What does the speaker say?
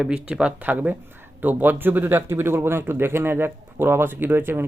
বৃষ্টিপাত থাকবে। তো বজ্রবিদ্যুৎ অ্যাক্টিভিটিগুলো প্রথমে একটু দেখে নেওয়া যাক, পূর্বাভাসে কী রয়েছে।